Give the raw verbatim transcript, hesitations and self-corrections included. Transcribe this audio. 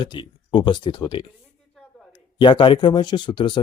उपस्थित होते. या कार्यक्रमाचे सूत्रसंचालन.